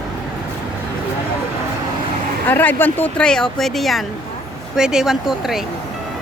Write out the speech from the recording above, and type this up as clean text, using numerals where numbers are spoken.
Arrive 1, 2, 3. Oh, pwede yan. Pwede 1, 2, 3.